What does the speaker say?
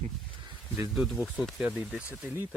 Десь до 250 літрів.